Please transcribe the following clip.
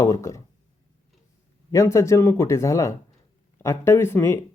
सावरकर यांचा जन्म कुठे झाला? 28 मे.